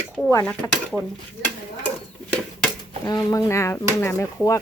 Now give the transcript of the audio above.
คั่วนะคะทุกคน เออ เบิ่งหน้า เบิ่งหน้าแม่ครัว